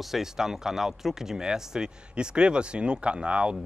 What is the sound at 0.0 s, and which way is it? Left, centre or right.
Speech, centre.